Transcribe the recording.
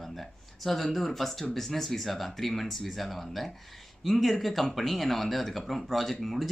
வந்தேன். ஸோ அது வந்து ஒரு first business visa தான், 3 மந்த்ஸ் விசாவில் வந்தேன். இங்கே இருக்க கம்பெனி என்னை வந்து அதுக்கப்புறம் ப்ராஜெக்ட் முடிஞ்ச.